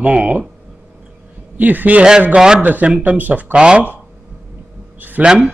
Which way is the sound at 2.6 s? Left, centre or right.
Right.